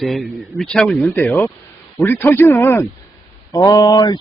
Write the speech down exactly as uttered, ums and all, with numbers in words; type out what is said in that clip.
위치하고 있는데요. 우리 토지는 어,